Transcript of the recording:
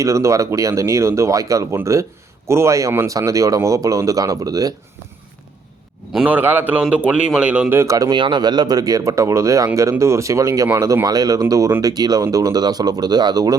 இருந்து வரக்கூடிய அந்த நீர் வந்து வாய்க்கால் போன்று குருவாய் அம்மன் சன்னதியோட முகப்பில் வந்து காணப்படுது. முன்னொரு காலத்தில் வந்து கொல்லிமலையில் வந்து கடுமையான வெள்ளப்பெருக்கு ஏற்பட்ட பொழுது அங்கிருந்து ஒரு சிவலிங்கமானது மலையிலிருந்து உருண்டு கீழே வந்து விழுந்ததாக சொல்லப்படுது. அது.